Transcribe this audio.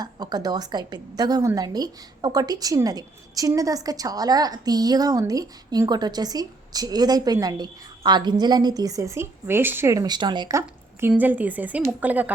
ఒక దోసకాయ పెద్దగా ఉందండి, ఒకటి చిన్నది. చిన్న దోసకాయ చాలా తీయగా ఉంది. ఇంకోటి వచ్చేసి చేదైపోయిందండి. ఆ గింజలన్నీ తీసేసి వేస్ట్ చేయడం ఇష్టం లేక గింజలు తీసేసి ముక్కలుగా.